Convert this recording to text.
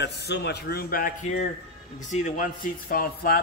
Got so much room back here. You can see the one seat's falling flat.